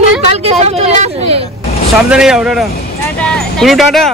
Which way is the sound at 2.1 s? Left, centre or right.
Centre.